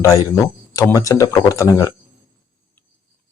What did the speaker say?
ഉണ്ടായിരുന്നു തൊമ്മച്ചന്റെ പ്രവർത്തനങ്ങൾ.